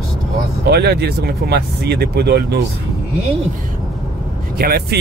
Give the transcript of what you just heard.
Gostosa. Olha a direção como é que foi macia depois do óleo novo. Sim. Que ela é